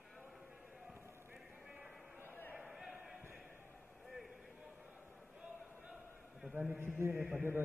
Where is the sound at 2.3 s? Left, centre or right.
Left.